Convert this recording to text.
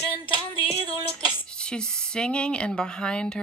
She's singing and behind her.